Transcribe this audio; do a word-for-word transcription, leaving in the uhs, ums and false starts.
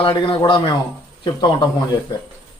అడిగినా కూడా మేము చెప్తూ ఉంటాం ఫోన్ చేస్తే.